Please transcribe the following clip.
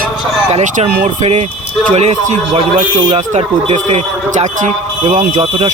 প্যালেস্টার মোড় ফেরে চলে এসেছি, বজবজ চৌরাস্তার উদ্দেশ্যে যাচ্ছি এবং যতটা